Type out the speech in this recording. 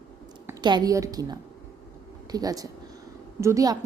Career কিনা, ঠিক আছে? যদি।